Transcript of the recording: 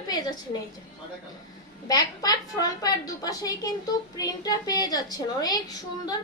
পেয়ে যাচ্ছেন। এই যে back part, front part দুপাশেই কিন্তু প্রিন্টটা পেয়ে যাচ্ছেন, অনেক সুন্দর।